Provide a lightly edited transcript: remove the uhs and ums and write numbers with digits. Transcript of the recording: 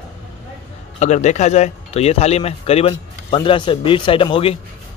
अगर देखा जाए तो ये थाली में करीबन 15 से 20 आइटम होगी।